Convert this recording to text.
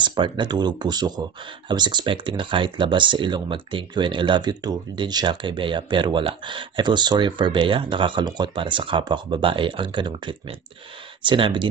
Part, nadurog puso ko. I was expecting na kahit labas sa ilong mag-thank you and I love you too din siya kay Bea, pero wala. I feel sorry for Bea, nakakalungkot para sa kapwa ko babae ang ganong treatment. Sinabi din